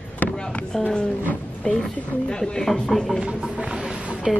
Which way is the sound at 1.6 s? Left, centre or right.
Left.